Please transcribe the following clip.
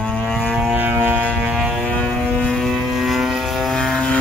(no speech)